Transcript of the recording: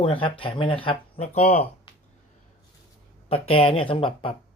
นะครับ แถมให้นะครับ แล้วก็ ประแกเนี่ยสำหรับปรับ